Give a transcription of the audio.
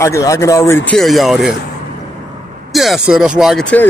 I can already tell y'all that. Yeah, so that's why I can tell.